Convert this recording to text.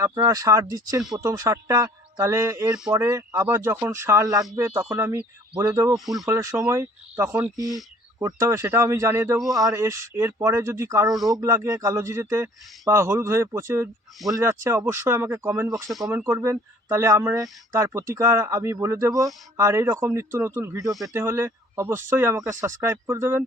আপনারা সার দিচ্ছেন প্রথম সারটা, তাহলে এরপরে আবার যখন সার লাগবে তখন আমি বলে দেবো ফুল ফলের সময় তখন কি করতে হবে সেটাও আমি জানিয়ে দেবো। আর এরপরে যদি কারো রোগ লাগে কালো জিরেতে বা হলুদ হয়ে পচে গলে যাচ্ছে, অবশ্যই আমাকে কমেন্ট বক্সে কমেন্ট করবেন, তাহলে আমরা তার প্রতিকার আমি বলে দেবো। আর এই রকম নিত্য নতুন ভিডিও পেতে হলে অবশ্যই আমাকে সাবস্ক্রাইব করে দেবেন।